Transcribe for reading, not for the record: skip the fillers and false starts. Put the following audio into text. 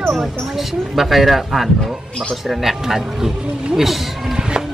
Bakaira anu, bakal sira nekat ki. Wis.